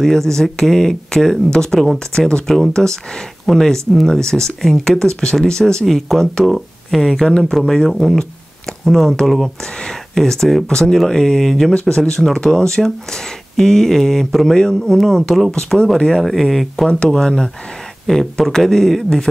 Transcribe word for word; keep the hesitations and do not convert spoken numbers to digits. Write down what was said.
Díaz dice que, que dos preguntas, tiene dos preguntas. Una, es, una dice, ¿en qué te especializas y cuánto eh, gana en promedio un, un odontólogo? Este, pues Ángelo, eh, yo me especializo en ortodoncia y eh, en promedio un odontólogo pues puede variar eh, cuánto gana, eh, porque hay di- diferentes.